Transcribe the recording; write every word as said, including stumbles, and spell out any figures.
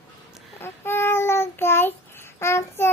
Halo guys.